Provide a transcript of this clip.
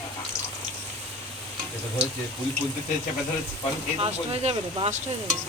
চেপে ধরেছে, ফুল ফুলতে চেপে ধরেছে। বাস্ট হয়ে যাবে রে, বাস্ট হয়ে যাবে।